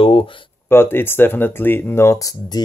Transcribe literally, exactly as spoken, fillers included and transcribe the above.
But it's definitely not the